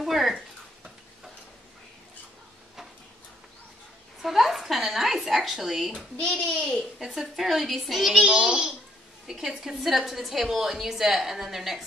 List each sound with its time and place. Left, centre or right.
0.0 s stir: centre
4.2 s a sound: centre
6.1 s a child's voice: left
7.0 s a woman's voice: centre
8.2 s a child's voice: centre